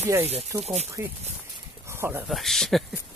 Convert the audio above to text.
Bien, il a tout compris. Oh la vache.